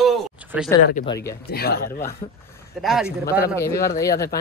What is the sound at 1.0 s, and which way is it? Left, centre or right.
Speech, centre.